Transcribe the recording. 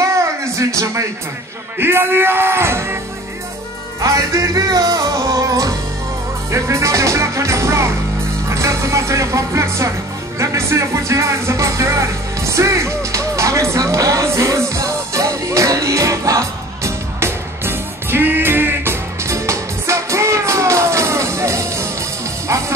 World is in Jamaica. Here I did the old. If you know you're black and you're proud, it doesn't matter your complexion. Let me see you put your hands above your head. See, I'm in King Sakura.